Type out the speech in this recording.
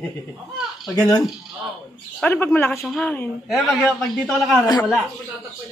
Pag ganun. Paano pag malakas yung hangin? Eh, pag dito ka nakaharap, wala.